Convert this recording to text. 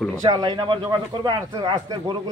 ইনশাআল্লাহ এই নাম্বার যোগাযোগ করবে। আজকের গরুগুলো।